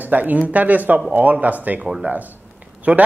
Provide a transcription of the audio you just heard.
The interest of all the stakeholders. So that